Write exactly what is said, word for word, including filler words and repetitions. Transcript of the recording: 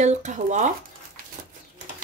القهوة.